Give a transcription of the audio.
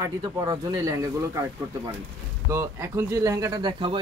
পার্টিতে পরার জন্য এই লেহেঙ্গাগুলো কালেক্ট করতে পারেন। তো এখন যে লেহেঙ্গাটা দেখাবো,